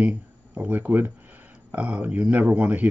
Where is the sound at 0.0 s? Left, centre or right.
Centre.